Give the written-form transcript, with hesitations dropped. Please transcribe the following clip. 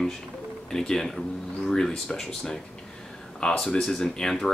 And again, a really special snake. So this is an